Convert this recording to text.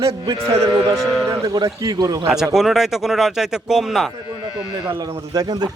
অনেক বিগ সাইজের গরু দর্শক, দেখেন যে গোটা কি গরু ভাই। আচ্ছা, কোনোটাই তো কোনোটার চাইতে কম না। কোনোটা কম নেই ভালো মতো। দেখেন যে।